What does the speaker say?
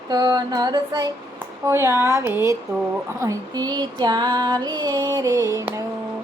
તો નરસૈ આવે તો અહીંથી ચાલીએ રે નો.